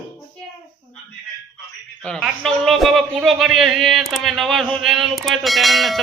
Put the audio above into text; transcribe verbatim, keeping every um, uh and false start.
આજનો વ્લોગ હવે પૂરો કરીએ છીએ. તમે નવા છો ચેનલ ઉપર તો ચેનલને.